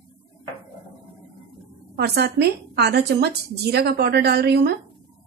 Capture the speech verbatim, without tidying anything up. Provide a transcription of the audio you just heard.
और साथ में आधा चम्मच जीरा का पाउडर डाल रही हूँ मैं।